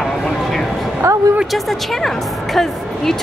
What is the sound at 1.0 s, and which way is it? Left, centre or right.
Speech, right.